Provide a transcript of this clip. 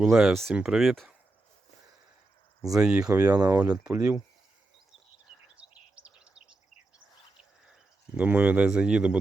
Олег, всім привіт. Заїхав я на огляд полів. Думаю, дай заїду, бо